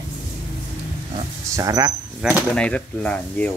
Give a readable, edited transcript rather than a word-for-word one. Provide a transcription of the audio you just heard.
Đó, xả rác, rác bữa nay rất là nhiều.